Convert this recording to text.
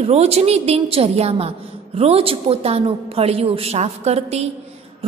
રોજની દિનચર્યામાં રોજ પોતાનું ફળિયું સાફ કરતી.